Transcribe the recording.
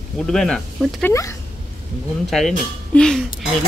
উঠবে না, উঠবে না, ঘুম ছাড়েনি।